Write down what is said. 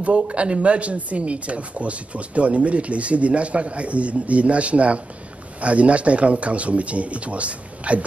Convoke an emergency meeting? Of course, it was done immediately. You see, the National Economic Council meeting, it was